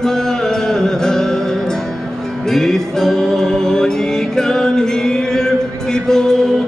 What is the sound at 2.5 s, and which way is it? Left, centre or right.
Music, centre.